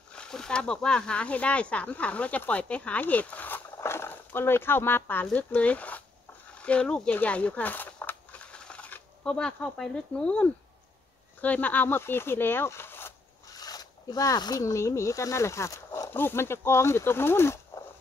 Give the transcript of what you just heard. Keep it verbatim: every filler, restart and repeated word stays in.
คุณตาบอกว่าหาให้ได้สามถังเราจะปล่อยไปหาเห็ด ก็เลยเข้ามาป่าลึกเลย เจอลูกใหญ่ ๆ อยู่ค่ะ เพราะว่าเข้าไปลึกนู้น เคยมาเอาเมื่อปีที่แล้ว ที่ว่าวิ่งหนีหมีกันนั่นแหละค่ะ ลูกมันจะกองอยู่ตรงนู้น